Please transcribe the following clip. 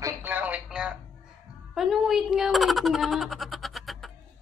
Wait nga, wait nga. Anong wait nga, wait nga?